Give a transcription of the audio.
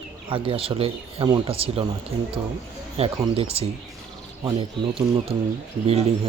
আগে আসলে এমনটা ছিল না, কিন্তু এখন দেখছি অনেক নতুন নতুন বিল্ডিং।